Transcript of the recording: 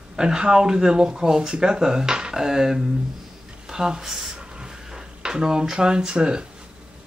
And how do they look all together? Pass. I know I'm trying to.